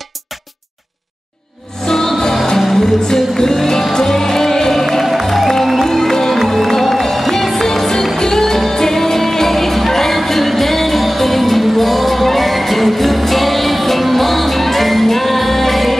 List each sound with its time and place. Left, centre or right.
1.9 s music: centre
5.9 s music: centre